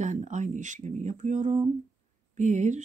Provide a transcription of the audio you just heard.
Aynı işlemi yapıyorum. 1.